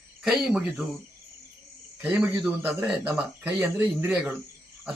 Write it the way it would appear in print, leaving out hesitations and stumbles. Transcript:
ಕೈ ಮುಗಿದು, ಕೈ ಮುಗಿದು ಅಂತಂದ್ರೆ ನಮ್ಮ ಕೈ ಅಂದ್ರೆ ಇಂದ್ರಿಯಗಳು.